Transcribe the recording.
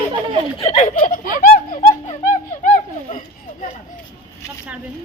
সব ছাড়বে।